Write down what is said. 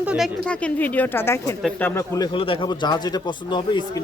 তো দেখতে থাকেন ভিডিওটা, দেখেন। প্রত্যেকটা আমরা খুলে খুলে দেখাবো, যা যেটা পছন্দ হবে স্ক্রিন।